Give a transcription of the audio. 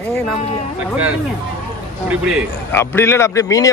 அப்படி இல்லடா, அப்படியே மீனே.